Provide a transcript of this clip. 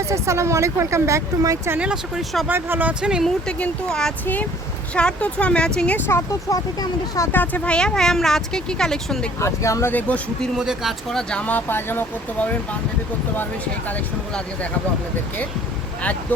আসসালামু আলাইকুম, welcome back to my channel. আশা করি সবাই ভালো আছেন। এই মুহূর্তে কিন্তু আছি সার্থ ছোঁয়া ম্যাচিংয়ে। সার্থ ছোঁয়া থেকে আমাদের সাথে আছে ভাইয়া। ভাইয়া, আমরা আজকে কি কালেকশন দেখব? আজকে আমরা দেখবো সুতির মধ্যে কাজ করা জামা, পায়জামা করতে পারবেন, পাঞ্জাবি করতে পারবেন, সেই কালেকশনগুলো আজকে দেখাবো আপনাদেরকে। একদম।